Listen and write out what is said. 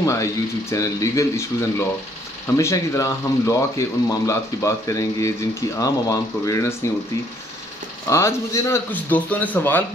My YouTube channel Legal Issues and Law। हमेशा की तरह हम लॉ के उन मामलात की बात करेंगे जिनकी आम आवाम को अवेयरनेस नहीं होती। आज मुझे ना कुछ दोस्तों ने सवाल।